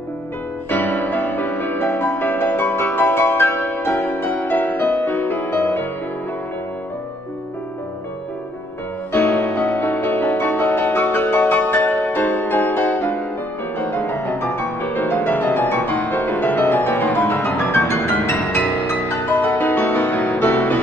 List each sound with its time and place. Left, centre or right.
0.7 s music: left
9.1 s music: left